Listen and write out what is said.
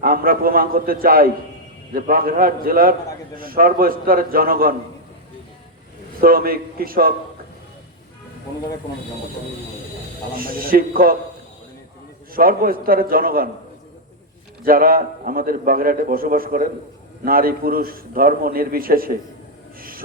আমরা প্রমাণ করতে চাই যে বাগেরহাট জেলার সর্বস্তরের জনগণ, শ্রমিক, কৃষক, শিক্ষক, সর্বস্তরের জনগণ যারা আমাদের বাগেরহাটে বসবাস করেন, নারী পুরুষ ধর্ম নির্বিশেষে।